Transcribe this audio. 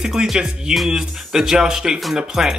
Basically just used the gel straight from the plant.